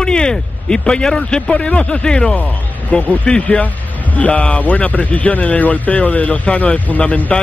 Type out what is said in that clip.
Núñez y Peñarol se pone 2-0. Con justicia, la buena precisión en el golpeo de Lozano es fundamental.